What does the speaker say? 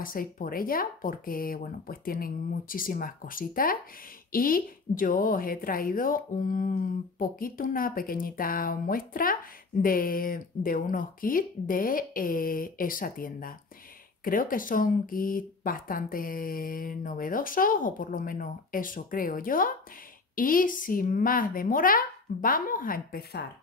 Paséis por ella porque, bueno, pues tienen muchísimas cositas y yo os he traído un poquito, una pequeñita muestra de unos kits de esa tienda. Creo que son kits bastante novedosos, o por lo menos eso creo yo. Y sin más demora, vamos a empezar.